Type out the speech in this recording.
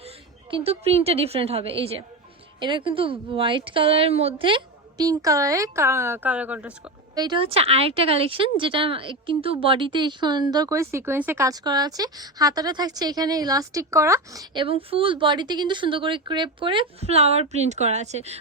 কিন্তু প্রিন্টটা ডিফারেন্ট হবে। এই যে এটা কিন্তু হোয়াইট কালারের মধ্যে পিঙ্ক কালারের কালার কন্ট্রাস্ট করা। এটা হচ্ছে আরেকটা কালেকশন, যেটা কিন্তু বডিতে সুন্দর করে সিকোয়েন্সে কাজ করা আছে। হাতাটা থাকছে এখানে ইলাস্টিক করা এবং ফুল বডিতে কিন্তু সুন্দর করে ক্রেপ করে ফ্লাওয়ার প্রিন্ট করা আছে।